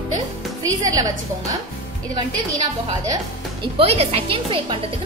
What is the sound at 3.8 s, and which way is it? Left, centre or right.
Speech, right.